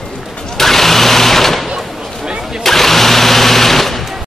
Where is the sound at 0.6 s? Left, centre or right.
Centre.